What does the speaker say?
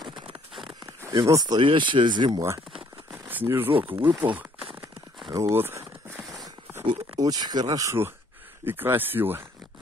И настоящая зима. Снежок выпал. Вот. Очень хорошо и красиво.